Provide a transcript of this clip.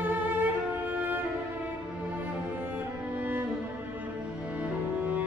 (no speech)